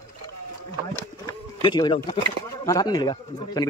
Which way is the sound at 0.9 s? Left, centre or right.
Centre.